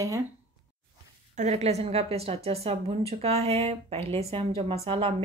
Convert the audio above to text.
हैं। अदरक लहसुन का पेस्ट अच्छा सा भुन चुका है। पहले से हम जो मसाला।